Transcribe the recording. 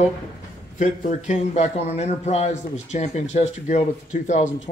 Fit for a King back on an Enterprise that was champion Chestergilt at the 2020.